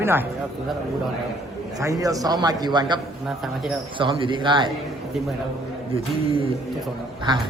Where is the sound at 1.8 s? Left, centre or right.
Centre.